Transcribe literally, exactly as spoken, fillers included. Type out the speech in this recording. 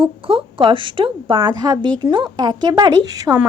দুঃখ, কষ্ট, বাধা, বিঘ্ন একেবারেই সমাপ্ত।